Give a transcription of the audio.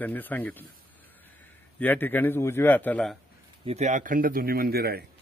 त्यांनी सांगितलं. या ठिकाणीच उजव्या हाताला इथे अखंड धुनी मंदिर आहे.